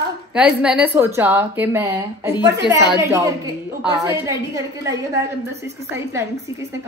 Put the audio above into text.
Guys मैंने सोचा कि मैं अरीब के साथ जाऊंगी। ऊपर से रेडी करके लाइए बैग, अंदर से इसकी सारी प्लानिंग थी कि इसने।